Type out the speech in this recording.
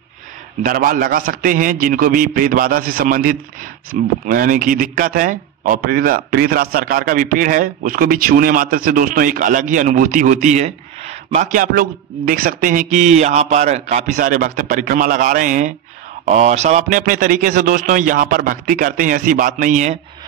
दरबार लगा सकते हैं, जिनको भी प्रेत बाधा से संबंधित यानी कि दिक्कत है। और प्रेतराज सरकार का भी पेड़ है, उसको भी छूने मात्र से दोस्तों एक अलग ही अनुभूति होती है। बाकी आप लोग देख सकते हैं कि यहाँ पर काफ़ी सारे भक्त परिक्रमा लगा रहे हैं और सब अपने अपने तरीके से दोस्तों यहाँ पर भक्ति करते हैं, ऐसी बात नहीं है।